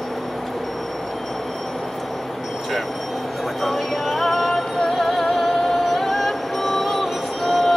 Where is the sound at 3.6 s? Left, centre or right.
Centre.